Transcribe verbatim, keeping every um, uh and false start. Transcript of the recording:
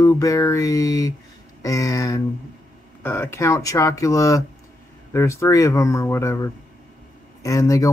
Blueberry and uh, Count Chocula. There's three of them or whatever. And they go